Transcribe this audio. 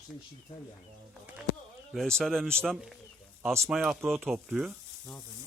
İşi biter yani. Veysel eniştem asma yaprağı topluyor. Ne yapıyorsun?